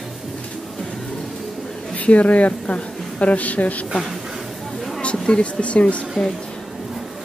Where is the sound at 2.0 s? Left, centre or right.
Left.